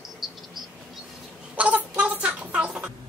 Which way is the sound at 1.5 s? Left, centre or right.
Centre.